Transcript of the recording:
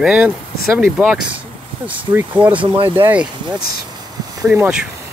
Man, 70 bucks, that's 3/4 of my day. That's pretty much